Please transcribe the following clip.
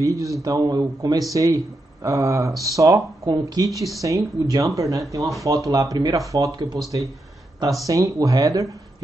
Vídeos, então eu comecei só com o kit sem o jumper, né? Tem uma foto lá, a primeira foto que eu postei tá sem o header.